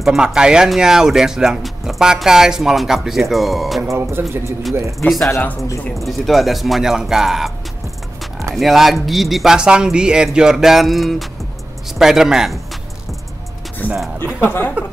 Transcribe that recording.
Pemakaiannya, udah yang sedang terpakai, semua lengkap di situ. Dan kalau mau pesan bisa di situ juga ya. Bisa langsung di situ. Di situ ada semuanya lengkap. Nah, ini lagi dipasang di Air Jordan Spider-Man. Benar. Jadi pasangnya.